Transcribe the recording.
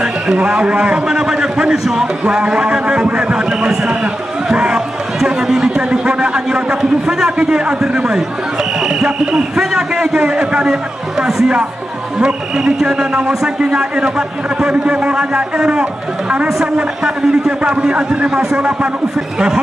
Waaw waaw. Ko mana baje condition. Waaw waaw. Kenge mini kendi kona anyiro jakku mu feñake je entraînement yi jakku mu feñake e je e kane asia mo mini kena na mo sankenya eno batira to di mo ranya eno ano sawo kan mini ke babu ni entraînement sola pan ufe.